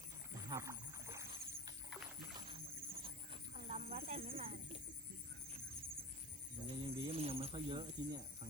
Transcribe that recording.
ครับ ทางดำว่าแต่ไม่มา มันยังดีมันยังไม่ค่อยเยอะที่เนี่ย.